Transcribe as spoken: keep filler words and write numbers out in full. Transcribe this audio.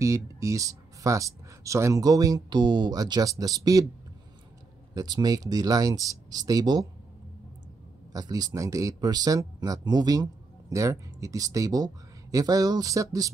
Speed is fast. So I'm going to adjust the speed. Let's make the lines stable, at least ninety-eight percent, not moving. There, it is stable. If I will set this